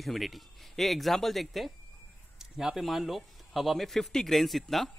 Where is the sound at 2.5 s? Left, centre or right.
Centre.